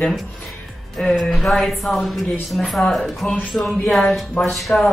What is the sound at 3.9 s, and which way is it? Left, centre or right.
Speech, centre.